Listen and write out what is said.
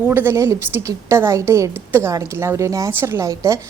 കൂടുതൽ ലിപ്സ്റ്റിക് ഇട്ടതായിട്ട് എടുത്ത് കാണിക്കില്ല, ഒരു നാച്ചുറലായിട്ട്.